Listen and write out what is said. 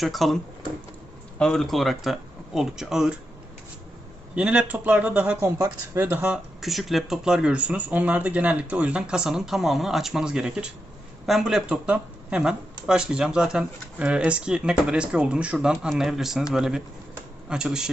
Kalın. Ağırlık olarak da oldukça ağır. Yeni laptoplarda daha kompakt ve daha küçük laptoplar görürsünüz. Onlarda genellikle o yüzden kasanın tamamını açmanız gerekir. Ben bu laptopta hemen başlayacağım. Zaten ne kadar eski olduğunu şuradan anlayabilirsiniz. Böyle bir açılış.